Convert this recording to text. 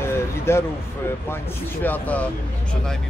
Liderów państw świata, przynajmniej.